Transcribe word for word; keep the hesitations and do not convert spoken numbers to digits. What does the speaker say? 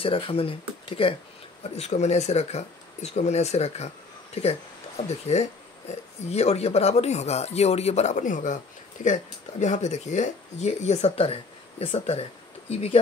रखा मैंने, ठीक है, और इसको मैंने ऐसे रखा, इसको मैंने ऐसे रखा, ठीक है। तो अब देखिए ये और ये बराबर नहीं होगा, ये और ये बराबर नहीं होगा, ठीक है। तो अब यहाँ पे देखिए ये ये सत्तर है, ये सत्तर है, तो ई बी क्या।